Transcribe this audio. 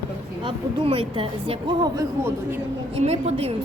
А подумайте, з якого ви году, і ми подивимося.